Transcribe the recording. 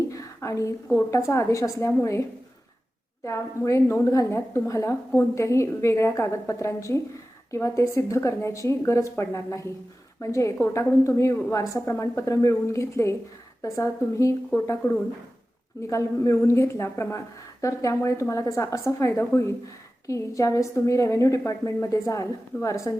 आणि कोर्टाचा आदेश असल्यामुळे त्यामुळे नोंद घालण्यात तुम्हाला कोणत्याही वेगळ्या कागदपत्रांची किंवा ते सिद्ध करण्याची गरज पडणार नाही. म्हणजे कोर्टाकडून तुम्ही वारसा प्रमाणपत्र मिळवून घेतले, तसा तुम्ही कोर्टाकडून निकाल मिळवून घेतला तर त्यामुळे तुम्हाला त्याचा असा फायदा होईल की ज्यावेळेस तुम्ही रेव्हेन्यू डिपार्टमेंटमध्ये जाल वारसा.